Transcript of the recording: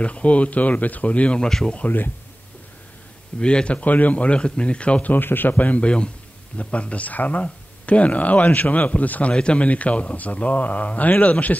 לקחו אותו לבית חולים, אמרו שהוא חולה. והיא הייתה כל יום הולכת, מניקה אותו 3 פעמים ביום. לפרדס חנה? כן, אני שומע, פרדס חנה, הייתה מניקה אותו. זה לא. אני לא יודע, מה.